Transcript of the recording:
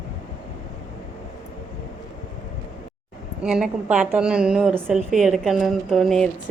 எனக்கும் பார்த்தோன்னே இன்னும் ஒரு செல்ஃபி எடுக்கணும்னு தோணிருச்சு.